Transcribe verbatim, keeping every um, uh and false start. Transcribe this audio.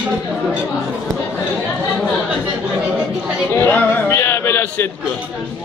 Bien belle assiette, quoi.